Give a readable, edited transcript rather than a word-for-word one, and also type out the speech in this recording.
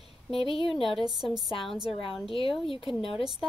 Maybe you notice some sounds around you. You can notice